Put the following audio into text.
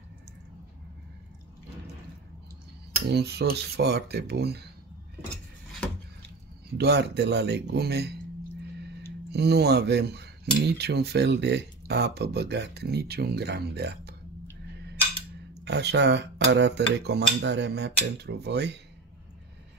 Un sos foarte bun, doar de la legume, nu avem niciun fel de apă băgat, niciun gram de apă. Așa arată recomandarea mea pentru voi.